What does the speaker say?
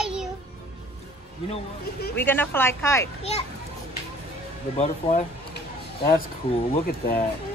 You know what? We're gonna fly kite. Yeah. The butterfly? That's cool. Look at that.